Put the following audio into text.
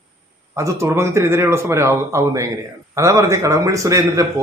അത് തുറമുഖത്തിനെതിരെയുള്ള സമരം ആവുന്നത് എങ്ങനെയാണ്? അതാ പറഞ്ഞ കടകംപള്ളി സുരേന്ദ്രന്റെ.